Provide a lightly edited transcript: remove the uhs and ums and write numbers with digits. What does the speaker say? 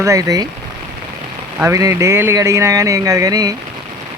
అవుతాయి. అవి నేను డైలీ కడిగినా కానీ ఏం కాదు, కానీ.